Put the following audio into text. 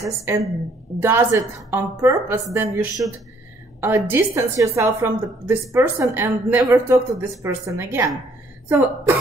And does it on purpose, then you should distance yourself from this person and never talk to this person again. So.